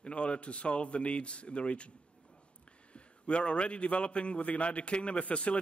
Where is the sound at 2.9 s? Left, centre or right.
Left.